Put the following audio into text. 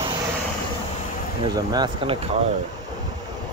There's a mask on a car.